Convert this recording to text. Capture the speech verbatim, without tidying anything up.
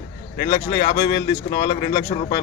రెండు లక్షల యాభై వేలు తీసుకున్న వాళ్ళకి రెండు లక్షల రూపాయలు.